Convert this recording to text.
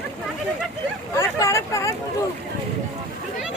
আরেকটা, আরেকটা, আরেকটু।